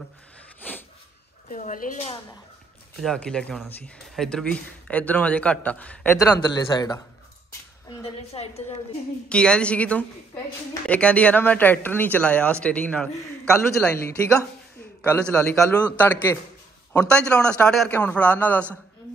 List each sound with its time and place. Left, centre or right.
0.6 s a sound: centre
1.5 s a woman's voice: left
3.0 s speech: centre
8.0 s a woman's voice: left
9.3 s speech: centre